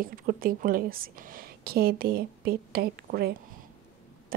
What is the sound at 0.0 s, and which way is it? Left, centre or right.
Speech, right.